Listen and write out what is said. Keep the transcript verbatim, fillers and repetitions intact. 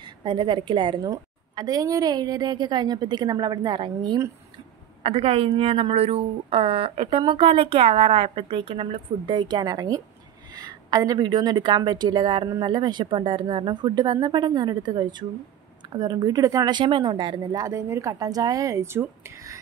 അതിന്റെ തിരക്കിലായിരുന്നു. അത് കഴിഞ്ഞ് ഒരു ഏഴരയൊക്കെ കഴിഞ്ഞപ്പോഴത്തേക്ക് നമ്മൾ അവിടെ നിന്ന് ഇറങ്ങി. അത് കഴിഞ്ഞ് നമ്മളൊരു എട്ടേ മുക്കാലൊക്കെ ആവാറായപ്പോഴത്തേക്ക് നമ്മൾ ഫുഡ് കഴിക്കാൻ ഇറങ്ങി. അതിന്റെ വീഡിയോ ഒന്നും എടുക്കാൻ പറ്റിയില്ല, കാരണം നല്ല വിശപ്പുണ്ടായിരുന്നു. കാരണം ഫുഡ് വന്നപാടെ ഞാനെടുത്ത് കഴിച്ചു. അത് കാരണം വീഡിയോ എടുക്കാനുള്ള ക്ഷമയൊന്നും ഉണ്ടായിരുന്നില്ല. അത് കഴിഞ്ഞൊരു കട്ടൻ ചായ കഴിച്ചു.